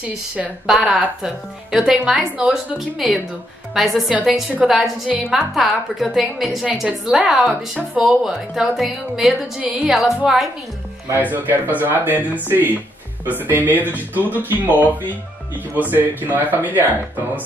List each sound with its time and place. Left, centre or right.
0.7 s a woman's voice: centre
4.1 s speech: centre
4.6 s a woman's voice: centre
11.1 s speech: right